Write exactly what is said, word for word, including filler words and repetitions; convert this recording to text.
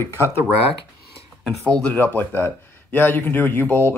Cut the rack and folded it up like that. Yeah, you can do a U-bolt.